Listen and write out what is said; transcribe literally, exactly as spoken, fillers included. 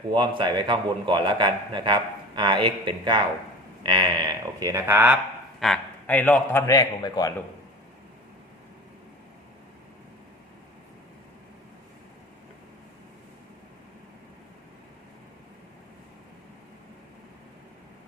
ครูอ้อมใส่ไว้ข้างบนก่อนแล้วกันนะครับ อาร์ เอ็กซ์ เป็นเก้าอ่าโอเคนะครับอ่ะให้ลอกท่อนแรกลงไปก่อนลูก